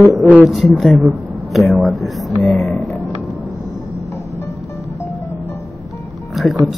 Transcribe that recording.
賃貸物件はですね、はい、こち